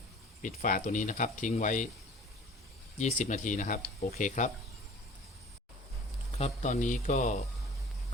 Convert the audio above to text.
ปิดฝาตัวนี้นะครับ ทิ้งไว้ 20 นาทีนะครับ โอเคครับ ครับตอนนี้ก็